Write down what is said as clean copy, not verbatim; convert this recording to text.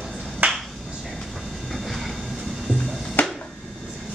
Sure.